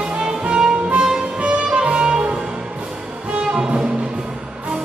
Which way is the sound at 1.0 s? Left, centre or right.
Centre.